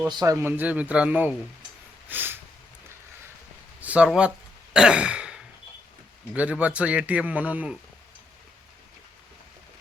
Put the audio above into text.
व्यवसाय म्हणजे मित्रांनो, सर्वात गरिबाचं ATM म्हणून.